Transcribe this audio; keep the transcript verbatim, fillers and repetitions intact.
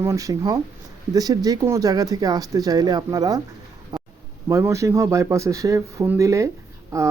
ময়মনসিংহ। দেশের যে কোনো জায়গা থেকে আসতে চাইলে আপনারা ময়মনসিংহ বাইপাস এসে ফোন দিলে।